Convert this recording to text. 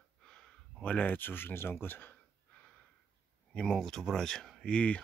Валяется уже, не знаю, год. Не могут убрать. И